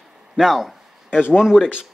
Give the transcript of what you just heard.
Now, as one would expect,